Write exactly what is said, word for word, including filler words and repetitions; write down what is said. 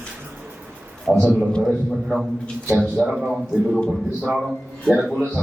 అసెంబ్లీలో ప్రవేశపెట్టడం, చర్చ జరపడం, బిల్లు రూపంలో తీసుకురావడం, ఇలా కుల.